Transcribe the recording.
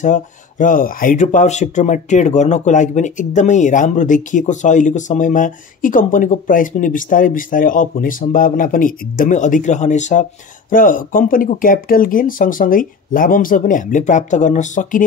र hydro power सेक्टरमा trade गर्नको लागि पनि एकदमै राम्रो देखिएको छ अहिलेको समयमा। यी कम्पनीको प्राइस पनि बिस्तारै बिस्तारै अप हुने सम्भावना पनि एकदमै अधिक रहनेछ र कम्पनीको क्यापिटल गेन सँगसँगै लाभांश पनि हामीले प्राप्त गर्न सकिने।